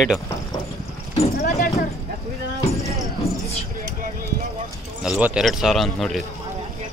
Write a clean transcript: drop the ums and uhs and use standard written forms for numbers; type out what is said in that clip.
Rate? 42,000 ಅಂತ ನೋಡ್ರಿ.